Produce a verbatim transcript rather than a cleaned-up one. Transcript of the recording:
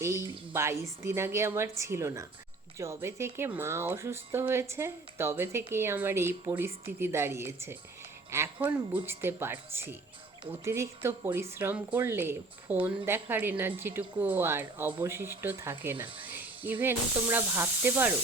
এই বাইশ দিন আগে আমার ছিল না। যবে থেকে মা অসুস্থ হয়েছে তবে থেকেই আমার এই পরিস্থিতি দাঁড়িয়েছে। এখন বুঝতে পারছি, অতিরিক্ত পরিশ্রম করলে ফোন দেখার এনার্জিটুকুও আর অবশিষ্ট থাকে না। ইভেন তোমরা ভাবতে পারো।